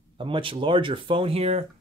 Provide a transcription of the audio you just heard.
A much larger phone here.